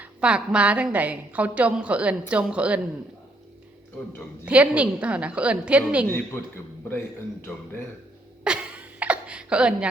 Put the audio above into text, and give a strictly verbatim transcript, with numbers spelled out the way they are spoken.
ปากหมาจังใดเขาจมเขาเอิ้นจมเขาเอิ้น โอ้จมดี training ตัวนะเขาเอิ้น training ดีพูดก็บ่ได้เอิ้นจมเด้ เขาเอิ้นหยัง